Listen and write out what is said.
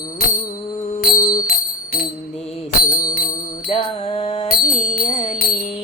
ಒಂದೇ ಸೋದಾದಿಯಲಿ.